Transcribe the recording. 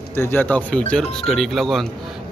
तेजे आतां फ्युचर स्टडीक लागून.